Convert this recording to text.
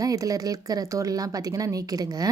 இதில் இருக்கிற தோலெல்லாம் பார்த்தீங்கன்னா நீக்கிடுங்க.